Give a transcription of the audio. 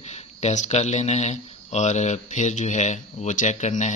Test कर लेना है और फिर जो है वो चेक करना है।